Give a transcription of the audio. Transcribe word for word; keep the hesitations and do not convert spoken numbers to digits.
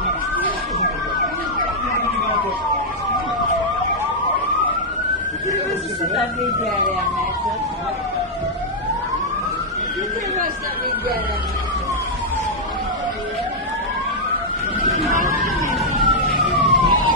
Τι τρεβάσαι τα βιντιάρια μέσα. Τι τρεβάς τα βιντιάρια μέσα.